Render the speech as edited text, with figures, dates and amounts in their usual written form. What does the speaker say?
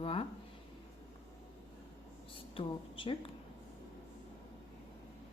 Стовпчик.